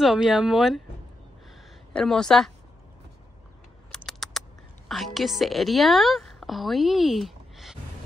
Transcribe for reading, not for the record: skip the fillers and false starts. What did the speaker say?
Mi amor. Hermosa. Ay, qué seria. Ay.